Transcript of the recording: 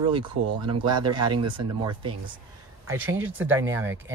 Really cool, and I'm glad they're adding this into more things. I changed it to dynamic.